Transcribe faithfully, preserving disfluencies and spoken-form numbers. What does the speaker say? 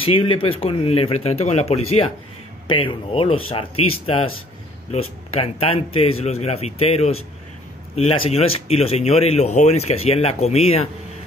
Pues con el enfrentamiento con la policía, pero no, los artistas, los cantantes, los grafiteros, las señoras y los señores, los jóvenes que hacían la comida.